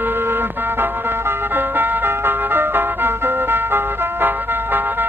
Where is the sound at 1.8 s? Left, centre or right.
Right.